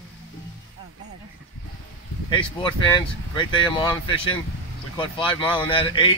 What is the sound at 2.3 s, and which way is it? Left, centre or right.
Speech, centre.